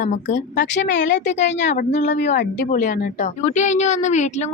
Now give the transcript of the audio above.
നമുക്ക്. പക്ഷെ മേലെ എത്തിക്കഴിഞ്ഞാൽ അവിടെ നിന്നുള്ള വ്യൂ അടിപൊളിയാണ് കേട്ടോ. ഡ്യൂട്ടി കഴിഞ്ഞ് വന്ന് വീട്ടിലും.